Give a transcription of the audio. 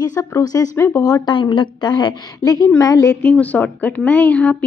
ये सब प्रोसेस में बहुत टाइम लगता है, लेकिन मैं लेती हूँ शॉर्टकट। मैं यहाँ।